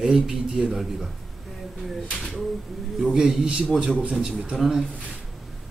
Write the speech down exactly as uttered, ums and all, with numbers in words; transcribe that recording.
에이비디의 넓이가. 네, 그, 요, 요게 이십오 제곱센티미터라네.